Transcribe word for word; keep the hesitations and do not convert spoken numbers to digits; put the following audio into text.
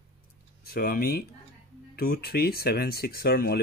চ' আমি two three seven ছিক্সৰ।